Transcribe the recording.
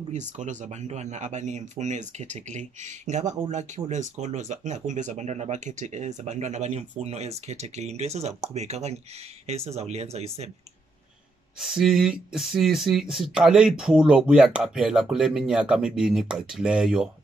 Izikolo zabantwana abaneemfuno ezikhethekileyo. Ingaba ulwakhiwo lwezikolo, ingakumbi ezabantwana abaneemfuno ezikhethekileyo, yinto eseza kuqhubeka okanye esizawulenza isebe? Siqale iphulo, ubuyaqaphela, kule minyaka mibini igqithileyo.